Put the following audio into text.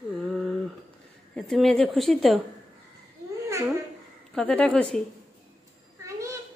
তুমি আজ খুশি তো? কতটা খুশি?